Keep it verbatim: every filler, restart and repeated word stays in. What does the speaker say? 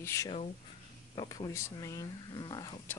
Show about police in Maine and my hotel.